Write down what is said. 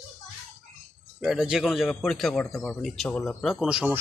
এটা যে কোনো জায়গায় পরীক্ষা করতে পারবেন ইচ্ছা করলে আপনারা, কোনো সমস্যা।